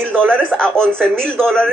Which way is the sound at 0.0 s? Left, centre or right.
Right.